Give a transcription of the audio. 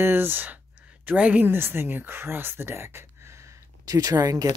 Is dragging this thing across the deck to try and get